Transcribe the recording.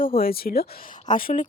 হয়েছিল। আসলে।